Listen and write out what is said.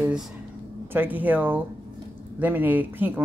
Is Turkey Hill Lemonade, pink.